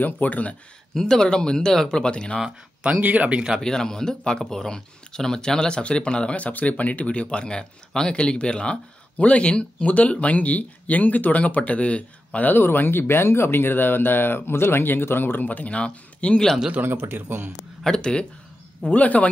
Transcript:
போட்டிருந்தேன். இந்த வருடம் இந்த வகுப்பில் பார்த்தீங்கன்னா வங்கிகள் அப்படிங்கிற டாபிக் தான் நம்ம வந்து பார்க்க போகிறோம். ஸோ நம்ம சேனலை சப்ஸ்கிரைப் பண்ணாதவங்க சப்ஸ்கிரைப் பண்ணிவிட்டு வீடியோ பாருங்கள். வாங்க கேள்விக்கு போயிடலாம். உலகின் முதல் வங்கி எங்கு தொடங்கப்பட்டது? அதாவது ஒரு வங்கி பேங்க் அப்படிங்கிறத அந்த முதல் வங்கி எங்கு தொடங்கப்பட்டிருக்குன்னு பார்த்தீங்கன்னா இங்கிலாந்தில் தொடங்கப்பட்டிருக்கும். அடுத்து உலக